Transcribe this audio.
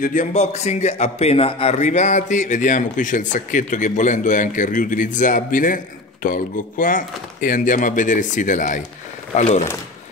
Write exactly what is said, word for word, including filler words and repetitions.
Di unboxing appena arrivati, vediamo, qui c'è il sacchetto che volendo è anche riutilizzabile, tolgo qua e andiamo a vedere questi telai. Allora,